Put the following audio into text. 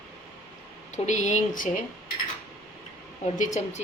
થોડી હિંગ છે, અડધી ચમચી.